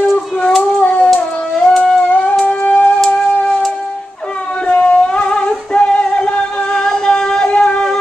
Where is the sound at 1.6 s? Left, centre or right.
Centre.